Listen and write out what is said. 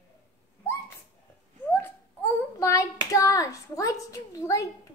What? What? Oh my gosh! Why did you like?